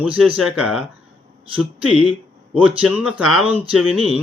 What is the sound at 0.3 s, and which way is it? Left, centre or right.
Speech, centre.